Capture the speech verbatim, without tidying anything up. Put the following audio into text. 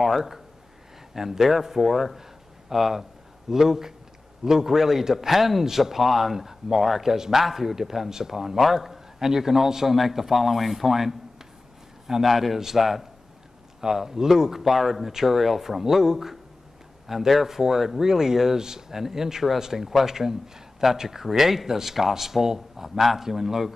Mark, and therefore uh, Luke, Luke really depends upon Mark as Matthew depends upon Mark. And you can also make the following point, and that is that uh, Luke borrowed material from Luke, and therefore it really is an interesting question that to create this gospel of Matthew and Luke,